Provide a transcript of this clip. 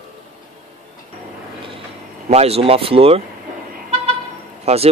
Mais uma flor. Fazer